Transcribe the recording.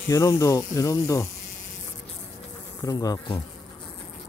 요놈도 그런 것 같고.